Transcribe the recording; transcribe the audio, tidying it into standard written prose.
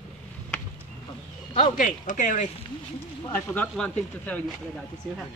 Okay. I forgot one thing to tell you. Đợi chút xíu ha.